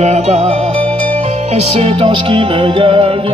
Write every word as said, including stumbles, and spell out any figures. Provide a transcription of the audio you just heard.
Là-bas, et cet ange qui me gueule.